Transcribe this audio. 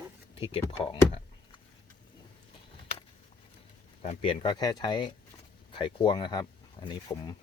ที่เก็บของครับ การเปลี่ยนก็แค่ใช้ ไขควงนะครับ อันนี้ผม